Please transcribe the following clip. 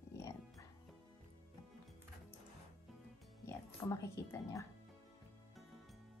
Yan. Yan, kung makikita niyo.